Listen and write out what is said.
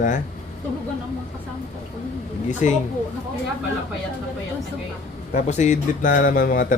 Ha? Tulugan ang mga kasama ko. Ako hindi. Gising. Nakaupo, Kaya pala payat na payat na kayo. Tapos iidlip na naman mga.